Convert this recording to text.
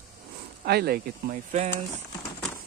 I like it, my friends.